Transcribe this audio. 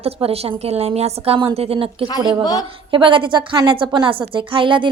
परेशान केलं नाही. मी असं का म्हणते ते नक्कीच पुढे बघा. हे बघा, तिचं खाण्याचं पण असंच आहे. खायला.